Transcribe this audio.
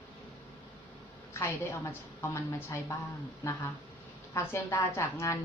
ใครได้เอามันมาใช้บ้างนะคะ ผักเชียงดาจากงาน